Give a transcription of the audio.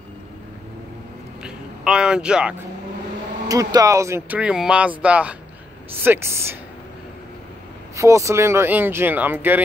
Iron Jack, 2003 Mazda 6, 4-cylinder engine. I'm getting.